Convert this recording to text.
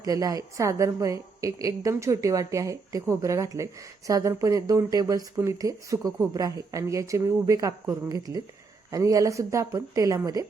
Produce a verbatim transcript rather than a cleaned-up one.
घातलेलं आहे. साधारणपणे एक एकदम छोटी वाटी आहे ते खोबरं घातलंय. साधारणपणे दोन टेबल स्पून इथे सुकं खोबरं आहे आणि याचे मी उभे काप करून घेतलेत आणि याला सुद्धा आपण तेलामध्ये.